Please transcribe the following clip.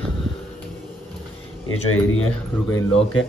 ये जो एरिया है, रुको ये लॉक है।